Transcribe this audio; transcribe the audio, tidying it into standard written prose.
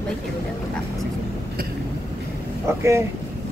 Baik, ya udah kita proses. Oke.